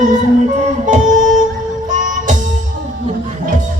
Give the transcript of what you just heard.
จังเลยจ้า โอ้โห